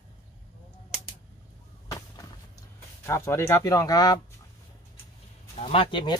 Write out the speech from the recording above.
ครับ สวัสดีครับพี่น้องครับ มาเก็บเห็ด